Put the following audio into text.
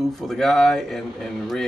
For the guy and red.